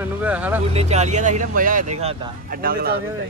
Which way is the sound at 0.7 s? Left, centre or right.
Right.